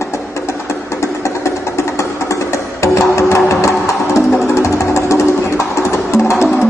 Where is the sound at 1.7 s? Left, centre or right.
Left.